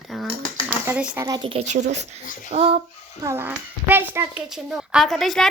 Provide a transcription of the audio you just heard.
Tamam. Arkadaşlar, hadi geçiyoruz. Hoppala. 5 dakika içinde. Arkadaşlar.